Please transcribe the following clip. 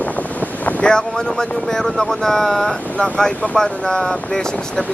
Kaya kung ano man yung meron ako na kahit papaano na blessings na